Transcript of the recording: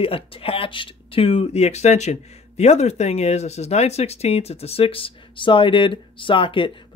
Attached to the extension. The other thing is, this is 9/16, it's a six-sided socket.